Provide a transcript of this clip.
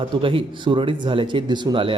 वाहतूकही सुरळीत झाल्याचे दिसून आले.